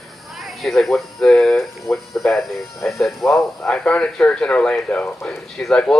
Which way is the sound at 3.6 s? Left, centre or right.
Centre.